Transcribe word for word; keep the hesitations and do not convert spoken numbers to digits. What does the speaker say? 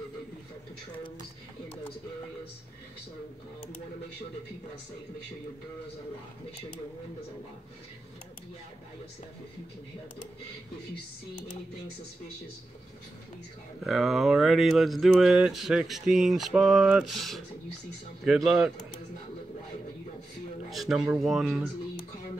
They beef up patrols in those areas. So uh, we want to make sure that people are safe. Make sure your doors are locked. Make sure your windows are locked. Don't be out by yourself if you can help it. If you see anything suspicious, please call. Alrighty, let's do it. sixteen spots. And you see something Good luck. that does not look right or you don't feel right, It's number one. please leave. Call.